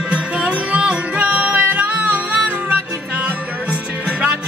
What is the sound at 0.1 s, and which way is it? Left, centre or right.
Music, right.